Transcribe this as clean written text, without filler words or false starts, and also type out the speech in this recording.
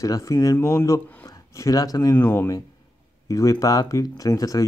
La fine del mondo celata nel nome, i due papi, 33.